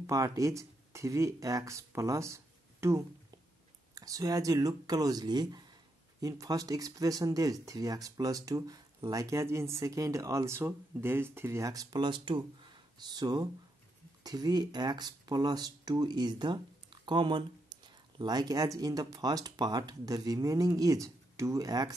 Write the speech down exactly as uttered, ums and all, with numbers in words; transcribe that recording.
Part is three x plus two. So as you look closely, in first expression there is three x plus two, like as in second also there is three x plus two. So three x plus two is the common. Like as in the first part, the remaining is two x.